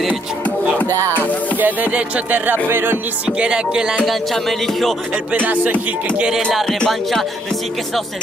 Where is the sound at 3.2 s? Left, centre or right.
Right.